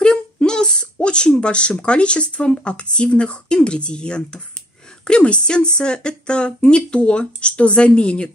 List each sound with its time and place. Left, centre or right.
0.0 s speech: centre